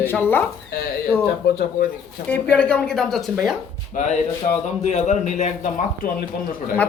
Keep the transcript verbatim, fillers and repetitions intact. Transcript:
ইনশাল্লাহ। তো চাপো চাপো এদিকে, চাপো। এই পেয়ারা কেমন কি দাম চাচ্ছেন ভাইয়া? ভাই, এটা চাওয়া দাম দুই হাজার, নিলে একদম মাত্র অনলি পনেরোশো টাকা।